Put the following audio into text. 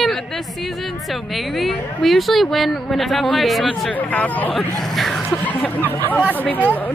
Good this season, so maybe. We usually win when it's a home game. I have my sweatshirt half on. I'll leave you alone.